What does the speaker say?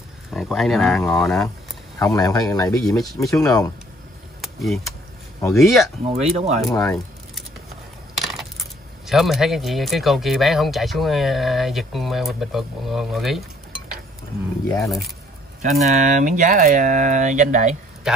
Này có ấy nữa nè, ngò nè. Không này không phải này biết gì mới sướng đâu không? Gì? Ngò gí á. Ngò gí đúng rồi. Đúng rồi. Sớm mình thấy cái chị cái cô kia bán không chạy xuống giật bịch bịch ngò gí. Giá nữa. Cho anh miếng giá đây danh đệ.